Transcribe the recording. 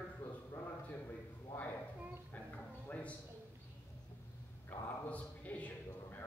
Was relatively quiet and complacent. God was patient with America.